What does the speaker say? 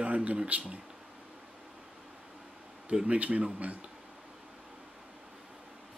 I'm going to explain. But it makes me an old man.